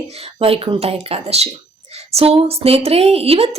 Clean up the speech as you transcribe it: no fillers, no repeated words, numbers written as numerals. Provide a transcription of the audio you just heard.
Vaikuntha Ekadashi. So ಸ್ನೇಹಿತರೆ, ಇವತ್ತು.